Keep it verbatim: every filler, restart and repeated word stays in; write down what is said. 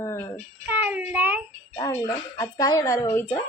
काय आणलंय? काय आणलं आज? काय येणार आहे ओवीचं?